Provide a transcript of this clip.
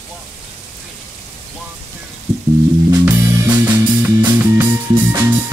(no speech)